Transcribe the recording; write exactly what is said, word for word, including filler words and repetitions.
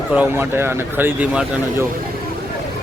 છોકરાઓ માટે અને ખરીદી માટેનો જો.